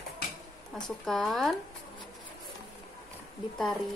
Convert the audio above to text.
Masukkan, ditarik.